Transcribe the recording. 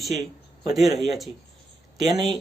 વિશે વધી રહ્યા છે. તેની.